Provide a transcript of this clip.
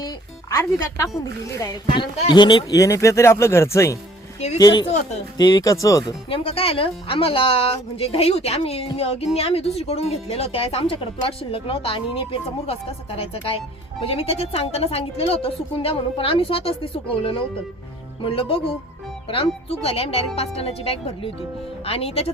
अर्धी बॅग टाकून दिलेली डायरेक्ट, कारण काय हे नेपियर तरी आपलं घरचं आहे. ते विकतचं होतं. ते विकतचं होतं. नेमकं काय आलं, आम्हाला म्हणजे घाई होती. आम्ही गिन्नी आम्ही दुसरीकडून घेतलेलं होतं, त्यावेळेस आमच्याकडे प्लॉट शिल्लक नव्हता आणि नेपियरचा मुरघास कसा करायचा काय, म्हणजे मी त्याच्यात सांगताना सांगितलेलं होतं सुकून द्या म्हणून, पण आम्ही स्वतःच ते सुकवलं नव्हतं. म्हणलं बघू, पण आम चूक झाली. आम्ही डायरेक्ट 5 टनाची बॅग भरली होती आणि त्याच्यात.